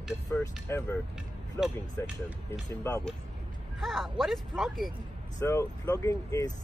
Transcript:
The first ever plogging session in Zimbabwe. Huh, what is plogging? So plogging is